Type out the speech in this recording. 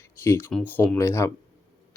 ขีดคมๆเลยครับ